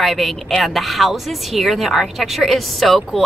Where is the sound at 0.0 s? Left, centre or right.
Centre.